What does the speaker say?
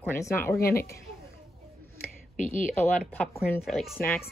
Corn is not organic. We eat a lot of popcorn for like snacks.